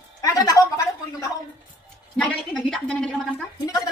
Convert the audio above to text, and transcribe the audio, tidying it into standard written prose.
Ay, ang tahong. Paano kukunin yung tahong? Nagdali, nagkita ko dyan ng dali matamta. Hindi kasi.